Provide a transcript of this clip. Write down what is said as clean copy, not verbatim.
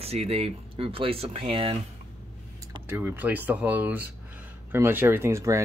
See, they replaced the pan, they replaced the hose. Pretty much everything's brand